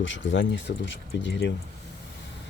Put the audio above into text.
Задніх сидушок підігрів.